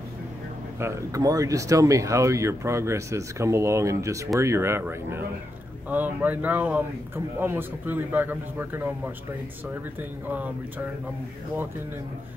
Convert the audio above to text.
Kamauri, just tell me how your progress has come along and just where you're at right now. Right now, I'm almost completely back. I'm just working on my strength, so everything returned. I'm walking and